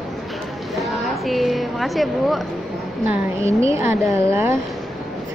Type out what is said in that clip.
Makasih, makasih ya, Bu. Nah, ini adalah.